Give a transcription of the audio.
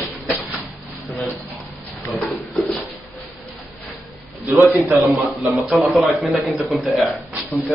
تمام. طيب. دلوقتي انت لما الطلقة طلعت منك انت كنت قاعد. كنت.